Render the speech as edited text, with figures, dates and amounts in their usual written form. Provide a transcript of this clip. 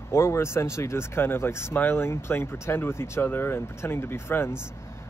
Or we're essentially just kind of like smiling, playing pretend with each other and pretending to be friends.